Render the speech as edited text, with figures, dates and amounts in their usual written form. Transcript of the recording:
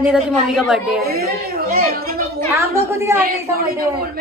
नहीं था कि मम्मी का बर्थडे है, आपको खुद याद नहीं था बर्थडे है।